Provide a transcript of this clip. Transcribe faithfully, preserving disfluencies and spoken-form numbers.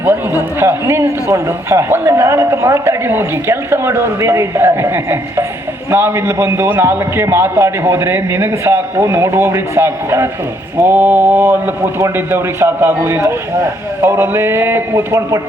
ಬಂದು ಹ. ಹ. ನಿಂತ್ಕೊಂಡು ಒಂದು ನಾಲ್ಕು ಮಾತಾಡಿ ಹೋಗಿ. ಕೆಲಸ ಮಾಡುವವರು ಬೇರೆ ಇದ್ದಾರೆ. ನಾವಿಲ್ಲಿ ಬಂದು ನಾಲ್ಕೇ ಮಾತಾಡಿ ಹೋದ್ರೆ ನಿನಗೆ ಸಾಕು, ನೋಡುವವ್ರಿಗೆ ಸಾಕು. ಸಾಕು. ಓ, ಅಲ್ಲಿ ಕೂತ್ಕೊಂಡಿದ್ದವ್ರಿಗೆ ಸಾಕಾಗುವುದಿಲ್ಲ. ಅವರಲ್ಲೇ ಕೂತ್ಕೊಂಡು ಪಟ್ಟಿ.